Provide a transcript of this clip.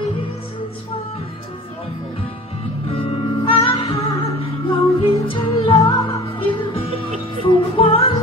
Reasons why I have no need to love you for one.